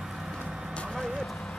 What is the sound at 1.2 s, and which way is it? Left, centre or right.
Run, centre.